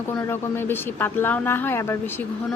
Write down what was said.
কোনো রকমের বেশি পাতলাও না হয়, আবার বেশি ঘন।